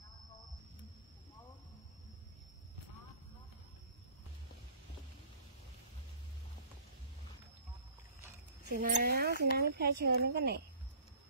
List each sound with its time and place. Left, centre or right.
8.7 s speech: right